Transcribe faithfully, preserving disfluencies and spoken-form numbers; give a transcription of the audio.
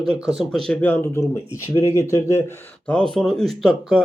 Kasımpaşa bir anda durumu iki bire getirdi. Daha sonra üç dakika.